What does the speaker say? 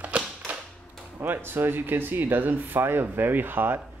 Alright, so as you can see, it doesn't fire very hard.